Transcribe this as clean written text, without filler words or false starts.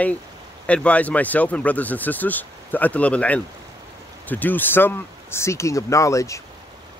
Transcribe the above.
I advise myself and brothers and sisters to atlab al-ilm, to do some seeking of knowledge.